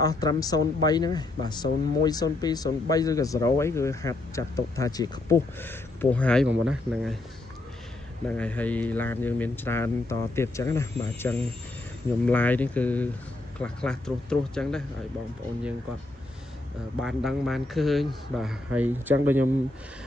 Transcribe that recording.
អស់ត្រឹម03ហ្នឹងហើយបាទ01 02 03ឬក៏0អីគឺហាត់ចាត់ទុកថាជាខ្ពស់ខ្ពស់ហើយបងប្អូនណាហ្នឹងហើយហ្នឹងហើយហើយឡានយើងមានច្រើនតទៀតអញ្ចឹងណាបាទអញ្ចឹងខ្ញុំ live នេះគឺខ្លះខ្លះត្រួសត្រួសអញ្ចឹងដែរឲ្យបងប្អូនយើងគាត់បានដឹងបានឃើញបាទហើយអញ្ចឹងដូចខ្ញុំ។